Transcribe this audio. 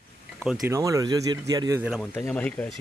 Continuamos los días diarios de la montaña mágica de